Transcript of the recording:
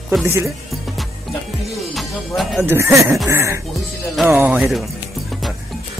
ক'ত দিছিলে? অঁ, সেইটো।